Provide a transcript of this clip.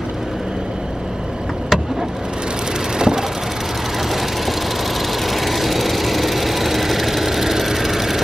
(no speech)